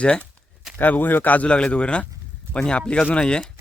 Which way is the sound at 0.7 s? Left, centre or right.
Left.